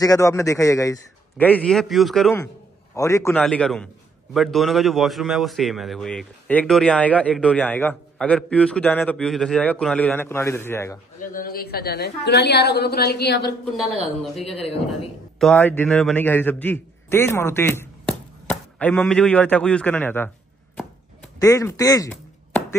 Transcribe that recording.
का तो आपने देखा ही है गाइज। गाइज ये है पीयूष का रूम और ये कुनाली का रूम, बट दोनों का जो वॉशरूम है वो सेम है। देखो एक डोर यहाँ आएगा, एक डोर यहाँ आएगा। अगर पीयूष को जाना है तो पीयूष इधर से जाएगा, कुनाली को जाना है कुनाली इधर से जाएगा। अगर दोनों को एक साथ जाना है, कुनाली आ रहा होगा, मैं कुनाली के यहाँ पर कुंडा लगा दूंगा, फिर क्या करेगा कुनाली। तो आज डिनर में बनेगी हरी सब्जी। तेज मारो तेज। अरे मम्मी जी को ये वाला चाकू यूज करना नहीं आता। तेज तेज।